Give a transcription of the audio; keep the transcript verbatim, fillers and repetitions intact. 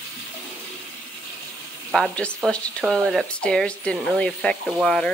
Bob just flushed the toilet upstairs, didn't really affect the water.